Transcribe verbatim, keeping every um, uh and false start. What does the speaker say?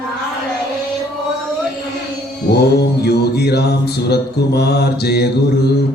Om Yogiram Suratkumar Jayaguru.